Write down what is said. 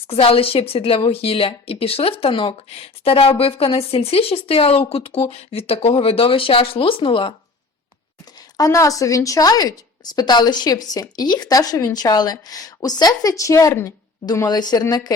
Сказали щипці для вугілля, і пішли в танок. Стара обивка на стільці, що стояла у кутку, від такого видовища аж луснула. А нас увінчають? Спитали щипці, і їх теж увінчали. Усе це чернь, думали сірники.